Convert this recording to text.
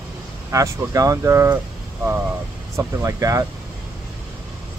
Ashwagandha, something like that.